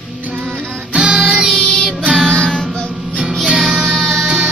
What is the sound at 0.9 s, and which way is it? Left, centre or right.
Music, right.